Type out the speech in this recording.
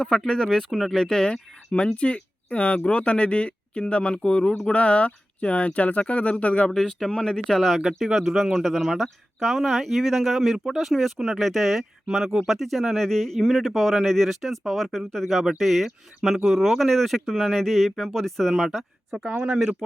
Fertiliser వేసుకున్నట్లయితే మంచి growth అనేది కింద మనకు రూట్ కూడా చాలా చక్కగా జరుగుతుంది కాబట్టి స్టెమ్ అనేది చాలా గట్టిగా దృఢంగా ఉంటుంది అనమాట. కావున ఈ విధంగా మీరు పొటాషియం వేసుకున్నట్లయితే మనకు పత్తి చేను అనేది ఇమ్యూనిటీ పవర్ అనేది రెసిస్టెన్స్ పవర్ పెరుగుతుంది కాబట్టి మనకు రోగ నిరోధక శక్తులు అనేది పెంపొందిస్తుంది అనమాట. సో కావున మీరు.